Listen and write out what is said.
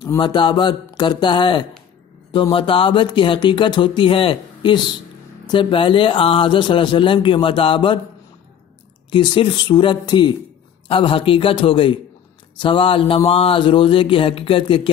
मुताबअत करता है तो मुताबअत की हकीकत होती है। इससे पहले आ हज़रत सल्लल्लाहु अलैहि वसल्लम की मुताबअत की सिर्फ सूरत थी, अब हकीकत हो गई। सवाल, नमाज रोज़े की हकीकत के क्या?